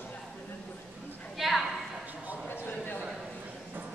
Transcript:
Yeah.